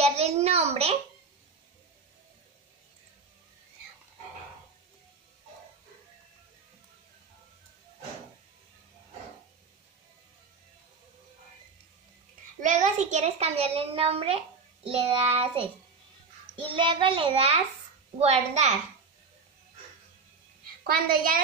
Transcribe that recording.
El nombre. Luego, si quieres cambiarle el nombre, le das esto. Y luego le das guardar. Cuando ya